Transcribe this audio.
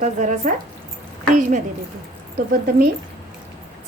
जरासा फ्रीजमध्ये देते. तोपर्यंत मी.